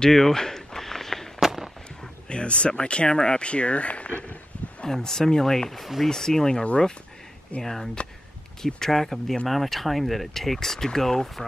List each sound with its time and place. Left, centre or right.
0.0 s a sound: centre
1.4 s a sound: centre
2.2 s speech: left
4.8 s speech: centre
6.0 s speech: centre
6.6 s speech: left
7.6 s speech: centre